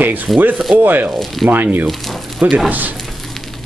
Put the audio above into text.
Cakes with oil, mind you. Look at this.